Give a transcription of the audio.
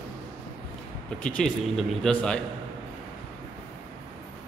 The kitchen is in the middle side.